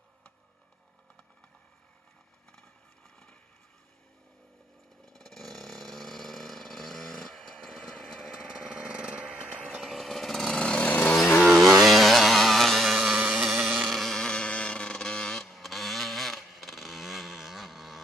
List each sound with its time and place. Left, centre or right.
5.0 s vehicle: centre
8.5 s engine: centre
9.2 s a sound: centre
10.6 s chainsaw: left
11.4 s chainsaw: centre
13.2 s a sound: centre
13.5 s insect: centre
13.9 s vehicle: centre